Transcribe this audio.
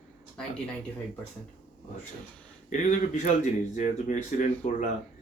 90-95%। আচ্ছা, এটা কিন্তু একটা বিশাল জিনিস যে তুমি অ্যাক্সিডেন্ট করলা।